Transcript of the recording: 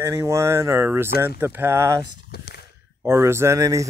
Anyone or resent the past or resent anything.